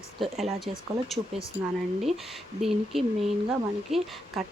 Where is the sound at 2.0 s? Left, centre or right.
Centre.